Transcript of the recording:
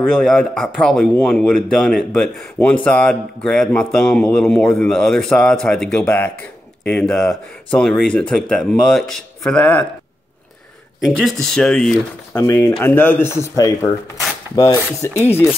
I probably one would have done it, but one side grabbed my thumb a little more than the other side, so I had to go back. And it's the only reason it took that much for that. And just to show you, I mean, I know this is paper, but it's the easiest.